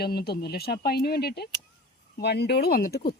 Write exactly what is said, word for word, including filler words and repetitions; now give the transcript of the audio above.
ഒന്നും തിന്നില്ല. പക്ഷെ അപ്പം അതിന് വേണ്ടിയിട്ട് വണ്ടോട് വന്നിട്ട് കുത്തും.